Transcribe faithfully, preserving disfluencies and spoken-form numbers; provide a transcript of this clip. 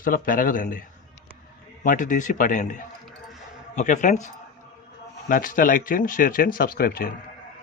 అసలు పెరగదండి. మట్టి తీసి పడేయండి. ఓకే ఫ్రెండ్స్, నచ్చితే లైక్ చేయండి, షేర్ చేయండి, సబ్స్క్రైబ్ చేయండి.